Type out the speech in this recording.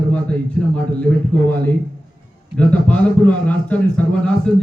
తర్వాత ఇచ్చిన మాట నిలబెట్టుకోవాలి. గత పాలకులు ఆ రాష్ట్రాన్ని సర్వనాశనం.